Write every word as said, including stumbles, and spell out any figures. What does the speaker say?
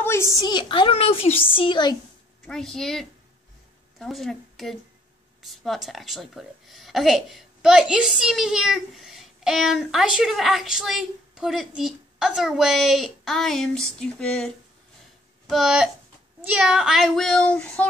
Probably see, I don't know if you see, like, right here. That wasn't a good spot to actually put it. Okay, but you see me here, and I should have actually put it the other way. I am stupid. But, yeah, I will. Hold